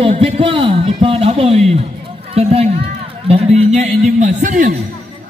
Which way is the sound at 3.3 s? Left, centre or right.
Right.